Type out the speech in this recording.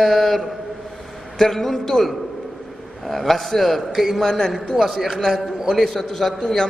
Terluntul rasa keimanan itu, rasa ikhlas itu oleh satu-satu yang